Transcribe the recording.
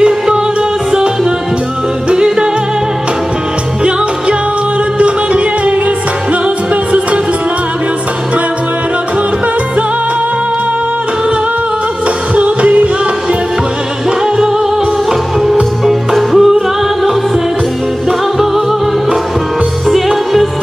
Y por eso no te olvidé. Y aunque ahora tú me niegues los besos de tus labios, me muero por besarlos. No digas que fue un error, juramos eterno amor. Siempre.